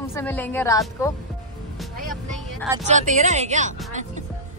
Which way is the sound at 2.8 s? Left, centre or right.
Right.